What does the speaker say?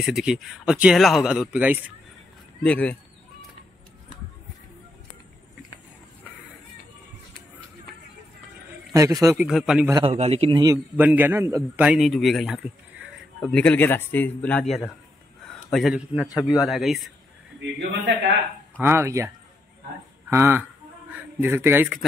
जैसे देखिए अब चेहला होगा रोड पे गाइस, देख रहे हैं। देखिए सड़क के घर पानी भरा होगा, लेकिन नहीं बन गया ना, अब पानी नहीं डूबेगा यहाँ पे, अब निकल गया रास्ते बना दिया था। और इधर देखिए कितना अच्छा व्यू आ रहा है गाइस। वीडियो बनता क्या? हाँ भैया, हाँ देख सकते हैं गाइस कितना।